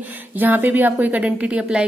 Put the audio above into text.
यहाँ पे भी आपको एक आइडेंटिटी अप्लाई।